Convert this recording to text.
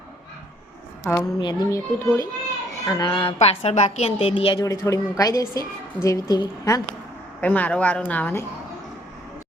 હવે હું મહેંદી મેકું થોડી અને પાછળ બાકી અને તે દિયા જોડે થોડી મુકાઈ દેશે જેવી તેવી. હા ને, પછી મારો વારો ના આવે ને.